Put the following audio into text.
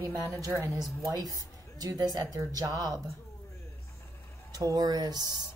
Manager and his wife do this at their job. Taurus.